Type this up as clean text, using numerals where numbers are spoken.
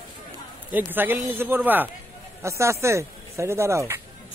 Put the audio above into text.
এই সাইকেলের নিচে পড়বা, আস্তে আস্তে সাইডে দাঁড়াও।